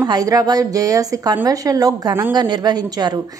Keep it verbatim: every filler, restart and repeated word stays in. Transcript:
Hyderabad JAC కన్వెన్షన్లో ఘనంగా నిర్వహించారు.